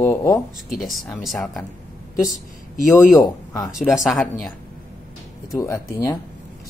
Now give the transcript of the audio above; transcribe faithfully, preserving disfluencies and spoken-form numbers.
O suki desu, nah, misalkan. Terus yoyo, nah, sudah saatnya. Itu artinya.